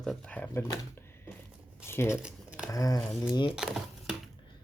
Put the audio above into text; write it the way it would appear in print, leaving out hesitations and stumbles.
จะแถมเป็น เคส อันนี้